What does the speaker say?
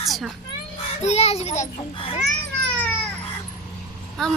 আচ্ছা। তুই আসবি একদিন পরে।